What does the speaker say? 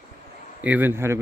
Evin hər